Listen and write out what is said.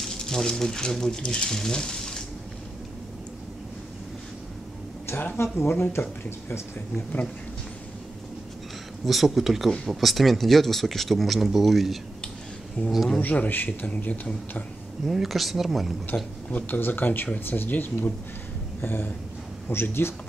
Может быть, уже будет лишнее, да? Да, ладно, можно и так, в принципе, оставить, нет проблем. Высокую только постамент не делать высокий, чтобы можно было увидеть. Он уже рассчитан где-то вот так. Ну, мне кажется, нормально будет. Так, вот так заканчивается здесь, будет уже диск.